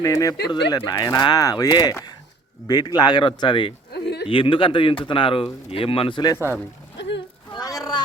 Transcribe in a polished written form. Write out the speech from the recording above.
నేను ఎప్పుడు చూడలేదు నాయనా. ఓయే బయటికి లాగరు వచ్చాది, ఎందుకు అంత చించుతున్నారు? ఏం మనుషులే స్వామి.